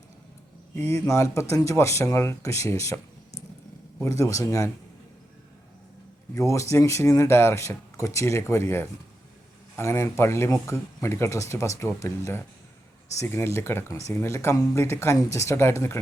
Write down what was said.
ഈ 45 വർഷങ്ങൾക്ക് ശേഷം ഒരു ദിവസം ഞാൻ ജോസ് ജംഗ്ഷനിൽ നിന്ന് ഡയറക്ഷൻ കൊച്ചിയിലേക്ക് വരികയായിരുന്നു. അങ്ങനെ ഞാൻ പള്ളിമുക്ക് medical trust bus സ്റ്റോപ്പിന്റെ സിഗ്നലിൽ കിടക്കണം. സിഗ്നലിൽ കംപ്ലീറ്റ് കൺജസ്റ്റഡ് ആയിട്ട് നിൽക്കണം.